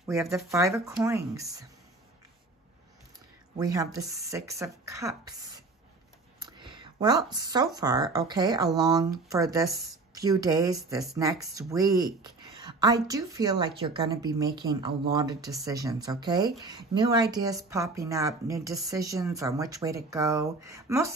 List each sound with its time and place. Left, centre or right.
0.0 s a woman's voice: centre
3.5 s a woman's voice: centre
6.4 s a woman's voice: centre